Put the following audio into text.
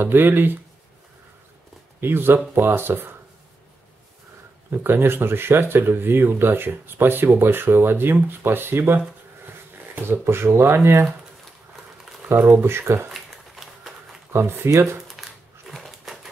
Моделей и запасов. Ну и, конечно же, счастья, любви и удачи. Спасибо большое, Вадим. Спасибо за пожелания. Коробочка конфет.